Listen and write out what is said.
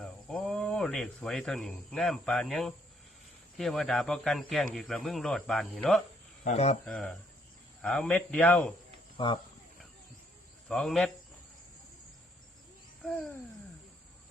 โอ้เลขสวยตัวนี้งามปานยัง เทวดาประกันแกล้งอีกละมึงโลดบานนี่เนาะ ครับ เออเอาเม็ดเดียว ครับ 2 เม็ด